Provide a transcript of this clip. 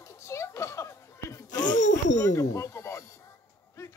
Ooh.